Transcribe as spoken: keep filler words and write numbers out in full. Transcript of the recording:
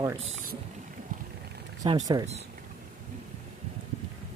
Stores. Sam's Stores.